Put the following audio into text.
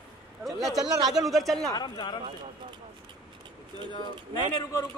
चलना चलना राजन उधर चलना। आराम से आराम से। नहीं नहीं रुको रुको।